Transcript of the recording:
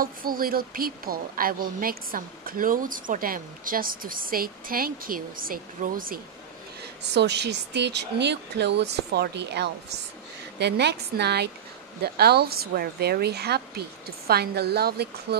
Helpful little people, I will make some clothes for them just to say thank you, said Rosie. So she stitched new clothes for the elves. The next night, the elves were very happy to find the lovely clothes.